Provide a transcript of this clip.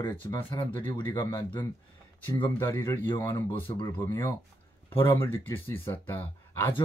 버렸지만 사람들이 우리가 만든 징검다리를 이용하는 모습을 보며 보람을 느낄 수 있었다. 아주.